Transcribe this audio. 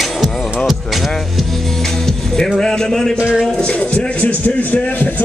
Oh, host that. In around the money barrel, Texas two-step.